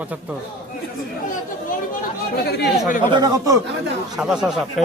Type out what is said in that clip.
75। সাদা শশা।